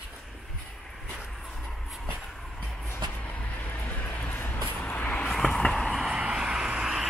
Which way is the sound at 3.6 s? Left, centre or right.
Left.